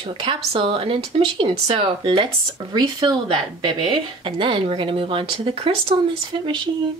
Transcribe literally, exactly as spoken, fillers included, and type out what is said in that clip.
To a capsule and into the machine. So let's refill that baby, and then we're gonna move on to the Crystal Misfit machine.